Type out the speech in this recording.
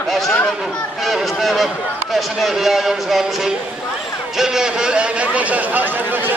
Daar zien we de keurig gesprongen. Klasse 9 jaar, jongens, laten we zien. Jimmy even 1, 1, 6, 8, 6.